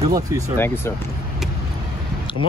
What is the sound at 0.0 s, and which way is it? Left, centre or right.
Speech, centre.